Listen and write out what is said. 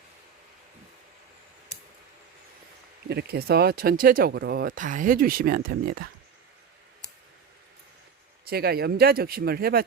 이렇게 해서 전체적으로 다 해주시면 됩니다. 제가 염자 적심을 해봤.